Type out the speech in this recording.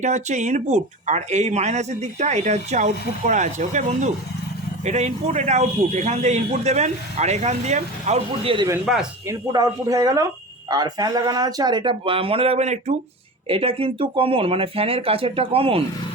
এটা হচ্ছে ইনপুট, আর এই মাইনাসের দিকটা এটা হচ্ছে আউটপুট করা আছে। ওকে বন্ধু, এটা ইনপুট, এটা আউটপুট। এখান দিয়ে ইনপুট দেবেন আর এখান দিয়ে আউটপুট দিয়ে দেবেন, বাস ইনপুট আউটপুট হয়ে গেল। আর ফ্যান লাগানো আছে। আর এটা মনে রাখবেন একটু, এটা কিন্তু কমন, মানে ফ্যানের কাছেরটা কমন।